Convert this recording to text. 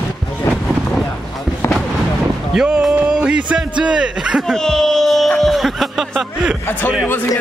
Yo, he sent it! I told you he wasn't going